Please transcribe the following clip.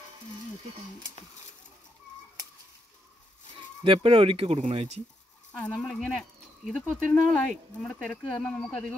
ഇതെപ്പോഴാണ് ഒരുക്കി കൊടുക്കണോ ചേച്ചി? ആ, നമ്മളിങ്ങനെ ഇതിപ്പോൾ ഒത്തിരി നാളായി, നമ്മുടെ തിരക്ക് കാരണം നമുക്കധികം.